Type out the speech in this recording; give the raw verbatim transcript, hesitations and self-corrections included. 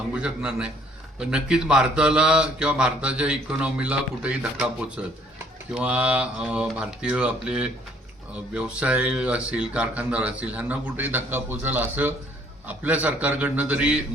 सांगू शकणार नाही, पण नक्कीच भारताला किंवा भारताच्या इकॉनॉमीला कुठेही धक्का पोचल किंवा अ, भारतीय आपले अ, व्यवसाय असतील, कारखानदार असतील, ह्यांना कुठेही धक्का पोचल असं आपल्या सरकारकडनं तरी.